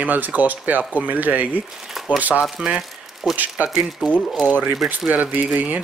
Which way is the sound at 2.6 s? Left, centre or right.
Right.